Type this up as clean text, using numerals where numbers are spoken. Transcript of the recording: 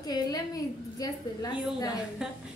Okay, let me guess the last Iunga. time.